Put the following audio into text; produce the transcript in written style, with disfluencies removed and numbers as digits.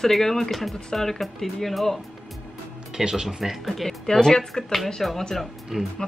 それがうまくちゃんと伝わるかっていうのを検証しますね。 OK。で、私が作った文章はもちろん。